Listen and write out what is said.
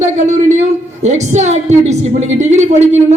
கல்லூரியிலையும் extra activities, இப்போ நீங்கள் degree படிக்கணும்னா.